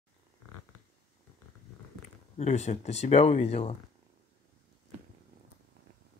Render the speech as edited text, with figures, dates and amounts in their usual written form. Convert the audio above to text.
Люся, ты себя увидела.